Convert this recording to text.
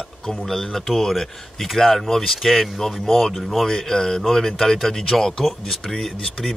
come un allenatore di creare nuovi schemi, nuovi moduli, nuove mentalità di gioco, di esprimere.